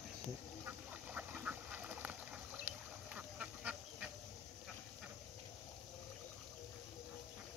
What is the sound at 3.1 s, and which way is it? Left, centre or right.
Quack, centre.